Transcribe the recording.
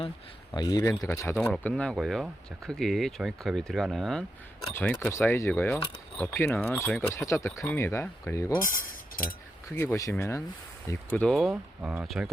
이 이벤트가 자동으로 끝나고요. 자, 크기 종이컵이 들어가는 종이컵 사이즈고요. 높이는 종이컵 살짝 더 큽니다. 그리고 자, 크기 보시면은 입구도 종이컵.